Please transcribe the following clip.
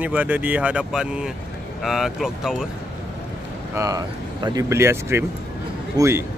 Ini berada di hadapan Clock Tower. Tadi beli aiskrim. Ui.